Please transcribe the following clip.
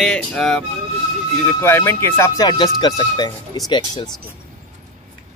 Requirement के हिसाब से एडजस्ट कर सकते हैं इसके एक्सेल्स को।